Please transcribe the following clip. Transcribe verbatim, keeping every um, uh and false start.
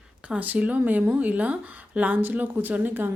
కాశీలో మేము ఇలా లాంజ్లో కూర్చొని.